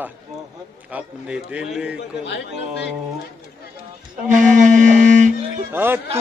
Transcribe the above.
अपने दिल को।